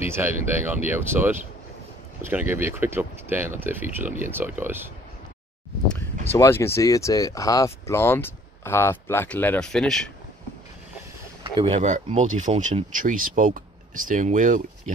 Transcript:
Detailing then on the outside. I'm just going to give you a quick look down at the features on the inside, guys. So as you can see, it's a half blonde, half black leather finish. Here we have our multifunction 3-spoke steering wheel. You